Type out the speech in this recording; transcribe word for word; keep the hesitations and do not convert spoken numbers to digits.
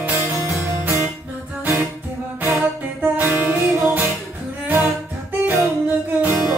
またねって別れた日も、触れ合った手のぬく。